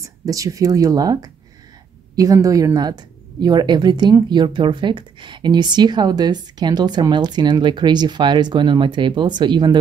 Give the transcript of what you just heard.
That you feel you lack, even though you're not. You are everything, you're perfect. And you see how these candles are melting and like crazy fire is going on my table. So even though